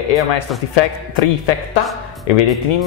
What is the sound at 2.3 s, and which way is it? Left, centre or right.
Speech, left.